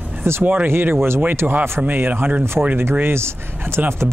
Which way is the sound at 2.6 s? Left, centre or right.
Right.